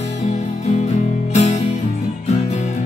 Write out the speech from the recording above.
(no speech)